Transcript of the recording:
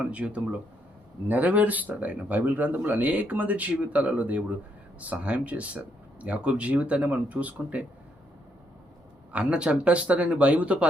మన జీవితంలో నెరవేరుస్తాడు ఆయన. బైబిల్ గ్రంథంలో అనేక మంది జీవితాలలో దేవుడు సహాయం చేశారు. యాకోబు జీవితాన్ని మనం చూసుకుంటే అన్న చంపేస్తాడని భయంతో.